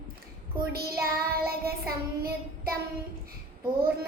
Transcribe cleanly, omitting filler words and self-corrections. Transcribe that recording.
കുടിലാളക സംയുക്തം. പൂർണ്ണ.